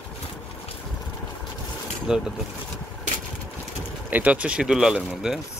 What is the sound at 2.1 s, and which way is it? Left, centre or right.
Speech, centre.